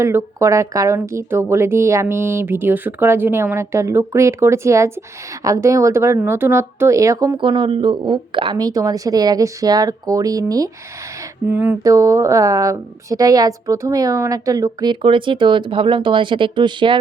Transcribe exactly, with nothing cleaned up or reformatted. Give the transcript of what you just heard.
Look করার কারণ কি তো বলে দিই, আমি ভিডিও শ্যুট করার জন্য এমন একটা লুক ক্রিয়েট করেছি আজ, একদমই বলতে পারো নতুনত্ব। এরকম কোনো লুক আমি তোমাদের সাথে এর আগে শেয়ার করিনি, তো সেটাই আজ প্রথমে এমন একটা লুক ক্রিয়েট করেছি। তো ভাবলাম তোমাদের সাথে একটু শেয়ার।